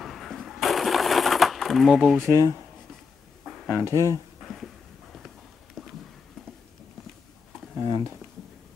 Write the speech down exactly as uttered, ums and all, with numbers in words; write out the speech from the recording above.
Some more balls here, and here, and.